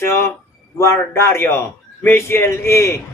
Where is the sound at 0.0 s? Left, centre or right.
Left.